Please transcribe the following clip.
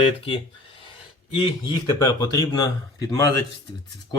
І їх тепер потрібно підмазати в.